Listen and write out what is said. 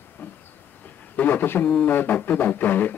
Bây giờ tôi xin đọc cái bài kệ.